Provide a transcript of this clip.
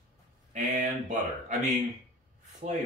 And butter. I mean, flavor.